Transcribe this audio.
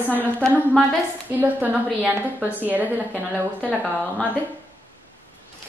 Son los tonos mates y los tonos brillantes, por si eres de las que no le gusta el acabado mate.